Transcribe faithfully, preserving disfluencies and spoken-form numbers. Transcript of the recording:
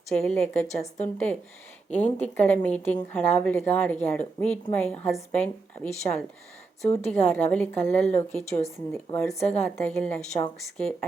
చేయలేక చస్తుంటే ఏంటిక్కడ మీటింగ్? హడావిడిగా అడిగాడు. Meet my husband Vishal. సూటిగా రవళి కళ్ళల్లోకి చూసింది. వరుసగా తగిలిన షాక్స్కి.